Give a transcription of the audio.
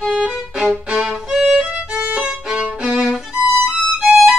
(no speech)